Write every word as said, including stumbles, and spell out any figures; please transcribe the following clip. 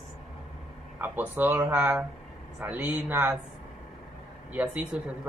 A Posorja, Salinas y así sucesivamente.